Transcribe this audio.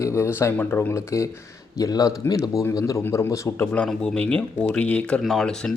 விவசாயம் பண்ணுறவங்களுக்கு எல்லாத்துக்குமே இந்த பூமி வந்து ரொம்ப ரொம்ப சூட்டபுளான பூமிங்க. 1 ஏக்கர் 4 சென்ட்.